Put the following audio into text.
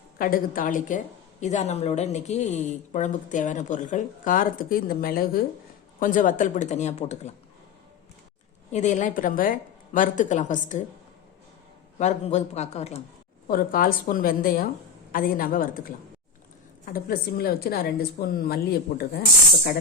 கடுகு தாளிக்க. இதான் நம்மளோட இன்றைக்கி குழம்புக்கு தேவையான பொருட்கள். காரத்துக்கு இந்த மிளகு, கொஞ்சம் வத்தல் பொடி தனியாக போட்டுக்கலாம். இதையெல்லாம் இப்போ நம்ம வறுத்துக்கலாம். ஃபஸ்ட்டு வறுக்கும்போது பார்க்க வரலாம். ஒரு 1/4 ஸ்பூன் வெந்தயம், அதையும் நம்ம வறுத்துக்கலாம். அடுப்பில் சிம்மில் வச்சு நான் 2 ஸ்பூன் மல்லியை போட்டிருக்கேன். இப்போ கடலை.